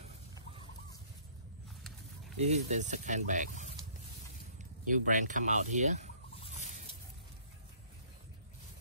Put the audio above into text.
This is the second bag. New brand come out here.